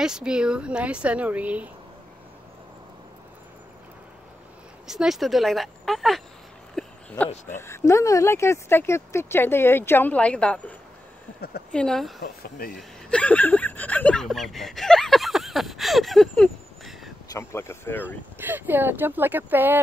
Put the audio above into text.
Nice view, nice scenery. It's nice to do like that. No, it's not. No, like I take a picture and then you jump like that. You know? Not for me. Not my back. Jump like a fairy. Yeah, jump like a fairy.